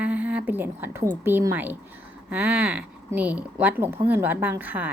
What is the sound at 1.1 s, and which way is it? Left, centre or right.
A woman's voice, centre.